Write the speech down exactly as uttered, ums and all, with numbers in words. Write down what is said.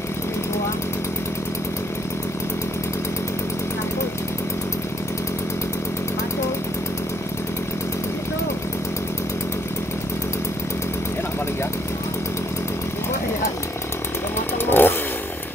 Enak paling ya. Lumayan. Tiga motong.